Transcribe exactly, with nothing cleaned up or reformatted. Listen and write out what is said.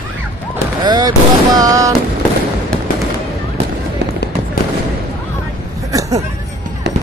এই পোলাপান।